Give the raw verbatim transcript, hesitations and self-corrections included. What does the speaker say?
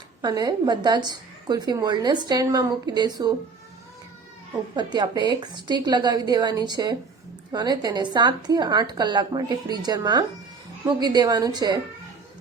અને બધા જ કુલ્ફી મોલ્ડને સ્ટેન્ડમાં મૂકી દઈશું. ઉપરથી આપણે એક સ્ટીક લગાવી દેવાની છે અને તેને સાતથી આઠ કલાક માટે ફ્રીઝરમાં મૂકી દેવાનું છે.